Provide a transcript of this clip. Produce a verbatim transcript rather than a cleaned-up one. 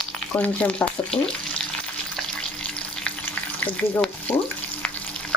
కొంచెం పసుపు, కొద్దిగా ఉప్పు.